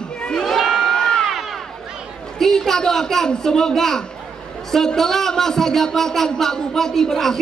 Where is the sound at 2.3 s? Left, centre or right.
Centre.